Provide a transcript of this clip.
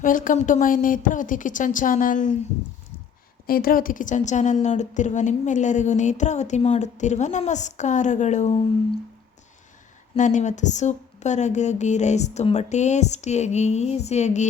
Welcome to my Netravati kitchen channel. Netravati kitchen channel ನೋಡುತ್ತಿರುವ ನಿಮ್ಮೆಲ್ಲರಿಗೂ ನೇತ್ರಾವತಿ ಮಾಡುತ್ತಿರುವ ನಮಸ್ಕಾರಗಳು. ನಾನಿವತ್ತು ಸೂಪರಾಗಿರೋ ಗೀ ರೈಸ್ ತುಂಬ ಟೇಸ್ಟಿಯಾಗಿ ಈಸಿಯಾಗಿ.